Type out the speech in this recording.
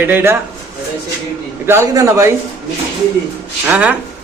এটা এটা একটু আলগি দেন না ভাই। হ্যাঁ হ্যাঁ।